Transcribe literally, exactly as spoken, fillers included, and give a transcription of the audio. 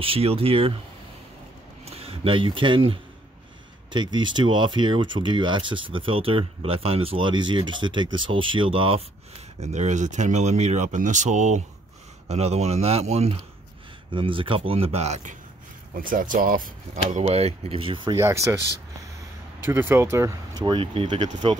Shield here. Now you can take these two off here, which will give you access to the filter, but I find it's a lot easier just to take this whole shield off. And there is a ten millimeter up in this hole, another one in that one, and then there's a couple in the back. Once that's off, out of the way, it gives you free access to the filter to where you can either get the filter